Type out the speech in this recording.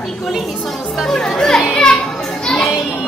Piccolini sono stati i miei.